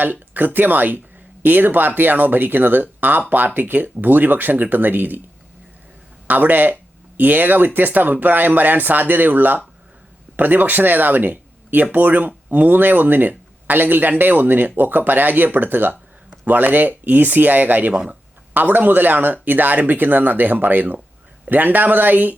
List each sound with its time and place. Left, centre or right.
0.0 s speech: right
6.2 s speech: right